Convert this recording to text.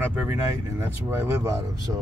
Up every night, and that's where I live out of. So.